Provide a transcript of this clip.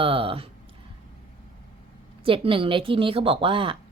71ในที่นี้เขาบอกว่า